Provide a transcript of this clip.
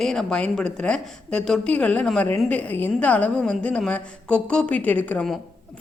நான் பயன்படுத்துகிறேன். இந்த தொட்டிகளில் நம்ம எந்த அளவு வந்து நம்ம கொக்கோபீட் எடுக்கிறோமோ.